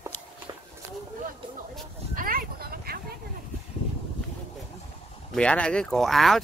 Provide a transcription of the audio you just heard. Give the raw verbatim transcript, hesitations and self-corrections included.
Bẻ lại cái cổ áo.